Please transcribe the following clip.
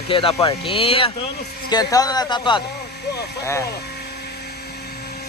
Aqui da porquinha. Esquentando, né, tatuado? É.